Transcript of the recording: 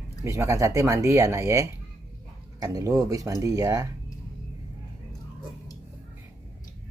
Habis makan sate mandi ya nak ye. Makan dulu, habis mandi ya.